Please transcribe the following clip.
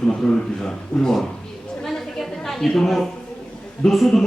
На превеликий жаль, у Львові. У мене таке питання. І тому до суду.